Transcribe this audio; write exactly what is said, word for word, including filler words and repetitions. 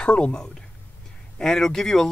Turtle mode. And it'll give you a